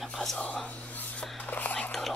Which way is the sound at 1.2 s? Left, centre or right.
Left.